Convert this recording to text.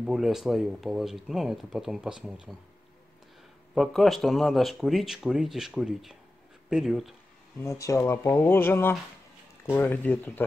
Более слоев положить. Но это потом посмотрим. Пока что надо шкурить, шкурить и шкурить. Вперед. Начало положено. Кое-где тут.